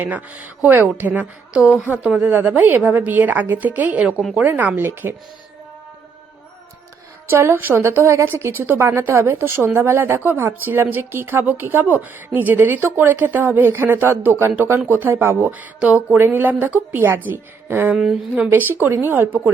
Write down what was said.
না, হয়ে ওঠে না। তো তোমাদের দাদাভাই এভাবে বিয়ের আগে থেকেই এরকম করে নাম লেখে। চলো সন্ধ্যা তো হয়ে গেছে, কিছু তো বানাতে হবে। তো সন্ধ্যাবেলা দেখো ভাবছিলাম যে কি খাবো কি খাবো, নিজেদেরই তো করে খেতে হবে, এখানে তো আর দোকান টোকান কোথায় পাবো। তো করে নিলাম দেখো পেঁয়াজি, বেশি করিনি, অল্প করে।